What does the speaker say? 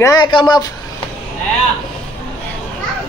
Come up.